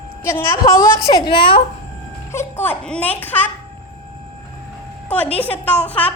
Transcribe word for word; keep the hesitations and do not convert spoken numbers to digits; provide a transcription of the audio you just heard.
อย่างนั้นพอเลือกเสร็จแล้ว ให้กด next ครับ กด install ครับ